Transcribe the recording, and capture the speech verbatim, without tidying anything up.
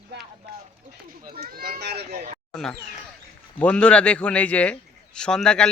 না বন্ধুরা দেখুন, এই যে সন্ধ্যাকালীন।